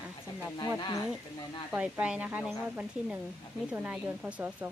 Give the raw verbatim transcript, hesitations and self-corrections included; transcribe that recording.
สำหรับงวดนี้ ปล่อยไปนะคะในงวดวันที่หนึ่งมิถุนายนพศ